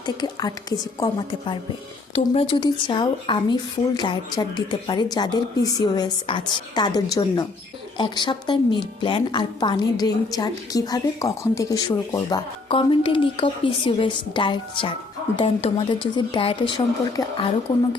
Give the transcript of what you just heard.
থেকে 8 কেজি কমাতে পারবে। তোমরা যদি চাও, আমি ফুল ডায়েট চার্ট দিতে পারি যাদের পিসিওএস আছে তাদের জন্য। এক সপ্তাহে মিল প্ল্যান আর পানি ড্রিঙ্ক চার্ট কিভাবে কখন থেকে শুরু করবা। কমেন্টে লিখো PCOS diet chart. দেন তোমাদের যদি ডায়েটের সম্পর্কে আরও কোনো